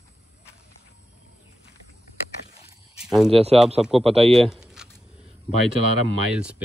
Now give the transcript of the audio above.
And जैसे आप सबको पता ही है, भाई चला रहा है माइल्स पे।